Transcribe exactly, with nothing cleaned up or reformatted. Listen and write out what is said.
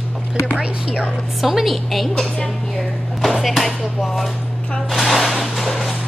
I'll put it right here. So many angles in here. Say hi to the vlog.